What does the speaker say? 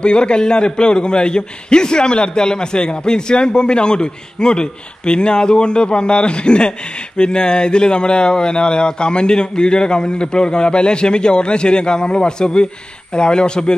അപ്പോൾ ഇവർക്കെല്ലാം റിപ്ലൈ കൊടുക്കുമ്പോഴായിരിക്കും ഇൻസ്റ്റാഗ്രാമിൽ അടുത്ത ആളെ മെസ്സേജ് അയക്കണം. അപ്പോൾ ഇൻസ്റ്റാഗ്രാമിൽ പോകുമ്പോൾ പിന്നെ അങ്ങോട്ട് പോയി ഇങ്ങോട്ട് പോയി, പിന്നെ അതുകൊണ്ട് പണ്ടാരം പിന്നെ ഇതിൽ നമ്മുടെ എന്നാ പറയുക കമൻറ്റിനും വീഡിയോയുടെ കമൻറ്റിനും റിപ്ലൈ കൊടുക്കാൻ പറ്റില്ല. അപ്പോൾ എല്ലാം ക്ഷമിക്കുക, ഉടനെ ശരിയാകും. കാരണം നമ്മൾ വാട്സപ്പ് രാവിലെ വാട്സപ്പ്.